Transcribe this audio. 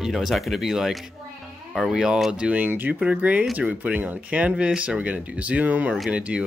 You know, is that going to be like, are we all doing JupiterGrades? Are we putting on Canvas? Are we going to do Zoom? Are we going to do